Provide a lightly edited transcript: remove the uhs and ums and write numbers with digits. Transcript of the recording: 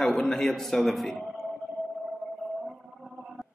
وقلنا هي بتستخدم في إيه.